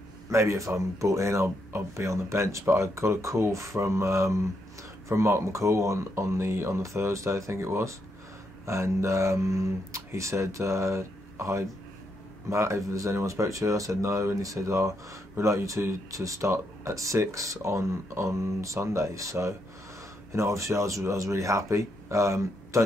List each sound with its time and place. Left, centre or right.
0.3 s speech: right